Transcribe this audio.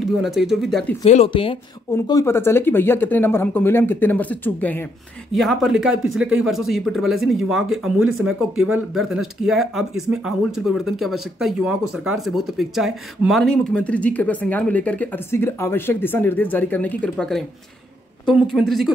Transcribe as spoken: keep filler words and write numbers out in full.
भी होना चाहिए। जो विद्यार्थी फेल होते हैं उनको भी पता चले कि भैया कितने नंबर हमको मिले, हम कितने नंबर से चूक गए हैं। यहाँ पर लिखा है पिछले कई वर्षों से UP triple S ने युवाओं के अमूल्य समय को केवल व्यर्थ नष्ट किया है। अब इसमें आमूल परिवर्तन की आवश्यकता, युवाओं को सरकार से बहुत अपेक्षा है। माननीय मुख्यमंत्री जी कृपया संज्ञान में लेकर के अतिशीघ्र आवश्यक दिशा निर्देश जारी करने की कृपा करें। तो मुख्यमंत्री जी को।